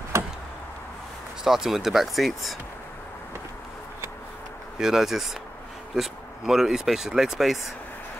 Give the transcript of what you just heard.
Starting with the back seats, you'll notice just moderately spacious leg space.